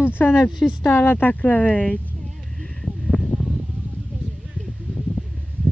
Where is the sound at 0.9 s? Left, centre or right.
Left.